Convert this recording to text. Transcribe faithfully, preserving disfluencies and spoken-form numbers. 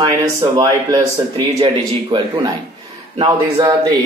Minus y plus three z is equal to nine. Now these are the